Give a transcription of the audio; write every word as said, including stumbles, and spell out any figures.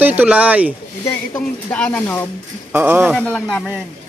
Ito yung tulay. Hindi, itong daanan ho, Oo. sinara na lang namin.